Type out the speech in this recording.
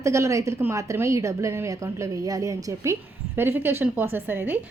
గల రైతులకు మాత్రమే ఈ డబ్బులు అనేవి అకౌంట్లో వేయాలి అని చెప్పి వెరిఫికేషన్ ప్రాసెస్ అనేది.